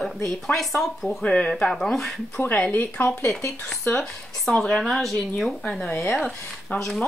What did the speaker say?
des poinçons pour aller compléter tout ça, qui sont vraiment géniaux à Noël. Alors, je vous montre.